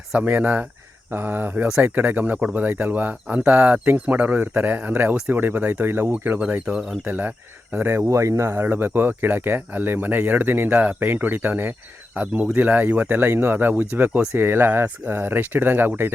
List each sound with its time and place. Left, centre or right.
0.1 s speech: right
1.1 s speech: right
8.0 s speech: right
8.6 s speech: right